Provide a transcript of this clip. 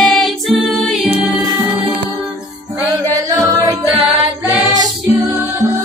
To you. May the Lord God bless you.